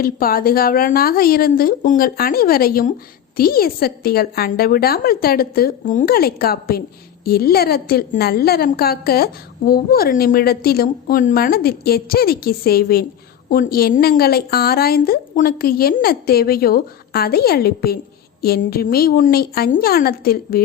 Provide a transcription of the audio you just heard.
பாதுகாவலனாக இருந்து உங்கள் அனைவரையும் தீய சக்திகள் அண்டவிடாமல் தடுத்து உங்களை காப்பேன். இல்லறத்தில் நல்லறம் காக்க ஒவ்வொரு நிமிடத்திலும் உன் மனதில் எச்சரிக்கை செய்வேன். உன் எண்ணங்களை ஆராய்ந்து உனக்கு என்ன தேவையோ அதை அளிப்பேன். என்றுமே உன்னை அஞ்ஞானத்தில்.